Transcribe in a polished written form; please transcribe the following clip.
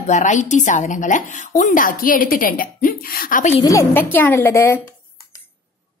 Variety സാധനങ്ങൾ ഉണ്ടാക്കി എടുത്തിട്ടുണ്ട്. അപ്പൊ ഇതിൽ എന്തൊക്കെയാണുള്ളത്?